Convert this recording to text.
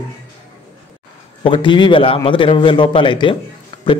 ఒక టీవీ వెల మొదట 20,000 రూపాయలు అయితే.